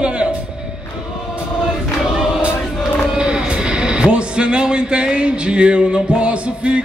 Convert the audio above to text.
Galera. Você não entende, eu não posso ficar.